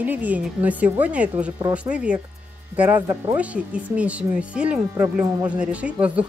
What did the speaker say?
Или веник, но сегодня это уже прошлый век. Гораздо проще и с меньшими усилиями проблему можно решить.